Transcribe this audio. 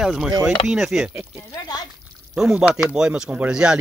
Desmanchou a aipim, né, filha? É verdade. Vamos bater boia, meus companheiros. E ali.